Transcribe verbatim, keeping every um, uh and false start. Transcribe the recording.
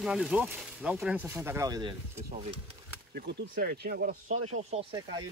Finalizou, dá um trezentos e sessenta graus aí dele, pessoal ver. Ficou tudo certinho, agora só deixar o sol secar ele.